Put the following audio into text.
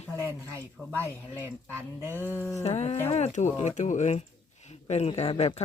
แลนให้ผู้ใบให้แลนปันเด้อ สาธุแม่ตู้เอ้ยเพิ่นก็แบบ